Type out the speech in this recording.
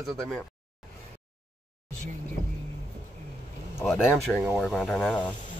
That's what they meant. Well, that damn sure ain't gonna work when I turn that on.